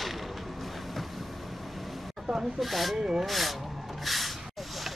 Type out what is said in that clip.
また本当誰よ。